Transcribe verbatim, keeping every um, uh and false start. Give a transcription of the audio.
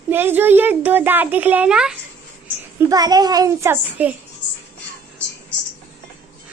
मेरे जो ये दो दांत दिख रहे हैं ना, बड़े हैं इन सबसे।